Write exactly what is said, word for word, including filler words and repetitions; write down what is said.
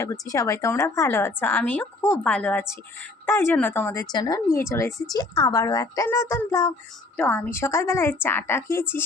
করছি সবাই তোমরা ভালো আছো, আমিও খুব ভালো আছি। তাই জন্য তোমাদের জন্য নিয়ে চলে এসেছি আবারও একটা নতুন ব্লগ। তো আমি সকালবেলায় চাটা খেয়েছি।